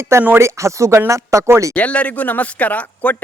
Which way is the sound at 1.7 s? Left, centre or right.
Centre.